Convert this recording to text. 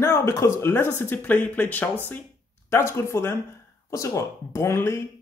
Now, because Leicester City play Chelsea, that's good for them. What's it called? Burnley.